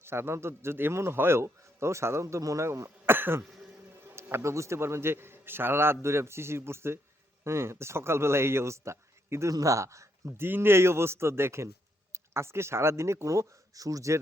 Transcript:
সাধারণত যদি এমন হয়ও, তো সাধারণত মনে হয় আপনি বুঝতে পারবেন যে সারা রাত ধরে শিশির পড়ছে, হ্যাঁ, তো সকালবেলা এই অবস্থা। কিন্তু না, দিনে এই অবস্থা দেখেন। আজকে সারাদিনে কোনো সূর্যের।